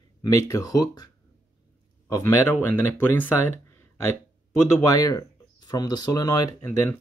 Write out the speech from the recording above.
Make a hook of metal and then I put inside. I put the wire from the solenoid and then